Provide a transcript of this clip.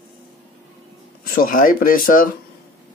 So high pressure.